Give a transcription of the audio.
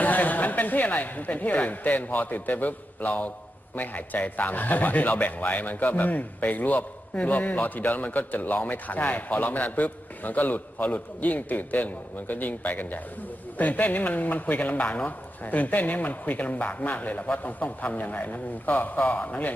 มันเป็นที่อะไรมันเป็นที่อะไร ตื่นเต้นพอตื่นเต้นปุ๊บเราไม่หายใจตามจังหวะที่เราแบ่งไว้ มันก็แบบไปรวบรวบรอทีเดียวแล้วมันก็จะร้องไม่ทัน ใช่ พอร้องไม่ทันปุ๊บมันก็หลุดพอหลุดยิ่งตื่นเต้น มันก็ยิ่งไปกันใหญ่ ตื่นเต้นนี่มันคุยกันลำบากเนาะ ใช่ ตื่นเต้นนี่มันคุยกันลำบากมากเลยแหละว่าต้องทำยังไงนั่นก็นักเรียน